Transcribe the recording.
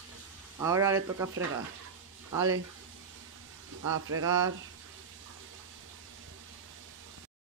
Ahora le toca fregar. Ale, a fregar.